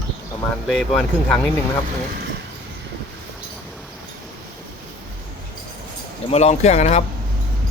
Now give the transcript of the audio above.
ประมาณเลยประมาณครึ่งถังนิดนึงนะครับตรงนี้ เดี๋ยวมาลองเครื่องกันนะครับ